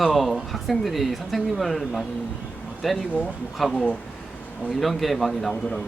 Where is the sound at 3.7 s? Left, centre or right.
Centre.